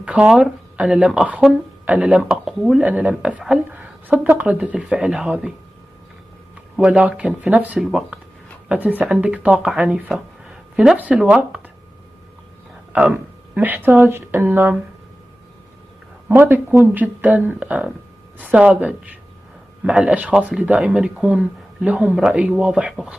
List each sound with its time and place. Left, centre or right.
0.0 s speech: centre
2.8 s speech: centre
6.8 s speech: centre
10.1 s a sound: centre
11.0 s speech: centre
12.9 s speech: centre
16.3 s speech: right
19.9 s speech: centre
20.2 s speech: centre